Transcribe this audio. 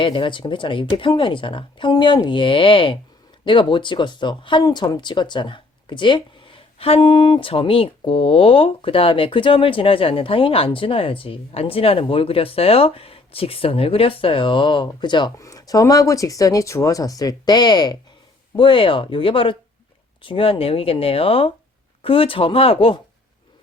내가 지금 했잖아. 이게 평면이잖아. 평면 위에 내가 뭐 찍었어? 한 점 찍었잖아. 그지? 한 점이 있고 그 다음에 그 점을 지나지 않는, 당연히 안 지나야지. 안 지나는 뭘 그렸어요? 직선을 그렸어요. 그죠? 점하고 직선이 주어졌을 때 뭐예요? 이게 바로 중요한 내용이겠네요. 그 점하고.